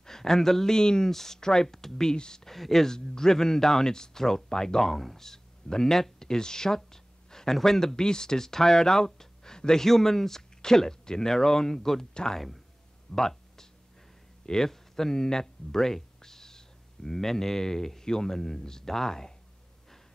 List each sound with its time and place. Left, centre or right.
0.0 s a man's voice: centre
2.1 s speech: left
2.4 s a man's voice: centre
9.8 s a man's voice: centre
13.1 s a sound: centre
17.1 s a man's voice: centre